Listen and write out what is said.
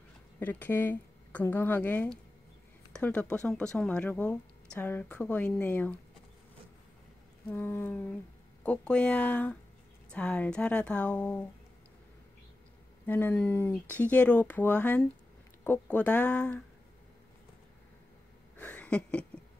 이렇게 건강하게 털도 뽀송뽀송 마르고 잘 크고 있네요. 꼬꼬야, 잘 자라다오. 너는 기계로 부화한 꼬꼬다.